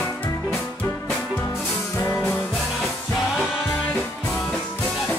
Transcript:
You know that I tried and lost that.